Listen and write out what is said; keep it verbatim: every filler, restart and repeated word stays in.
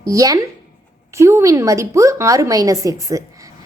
என் கியூவின் மதிப்பு ஆறு minus x.